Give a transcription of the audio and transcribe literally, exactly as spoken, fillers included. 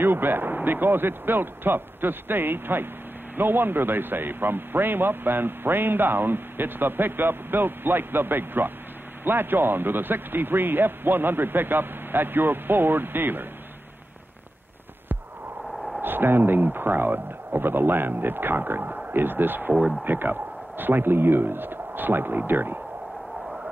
You bet, because it's built tough to stay tight. No wonder they say from frame up and frame down, it's the pickup built like the big trucks. Latch on to the sixty-three F one hundred pickup at your Ford dealers. Standing proud over the land it conquered is this Ford pickup, slightly used, slightly dirty.